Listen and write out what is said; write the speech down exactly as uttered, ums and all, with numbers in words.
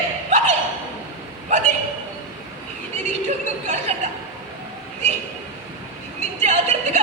മതി, മതി, ഇനി എനിക്കൊന്നും കേൾക്കണ്ട. നീ നിന്റെ അതിർത്തി.